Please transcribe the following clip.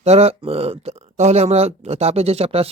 তাহলে আমরা তাপের যে চ্যাপ্টার।